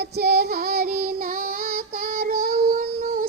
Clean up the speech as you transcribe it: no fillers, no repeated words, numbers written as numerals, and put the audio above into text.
কাছে হারি না কারো।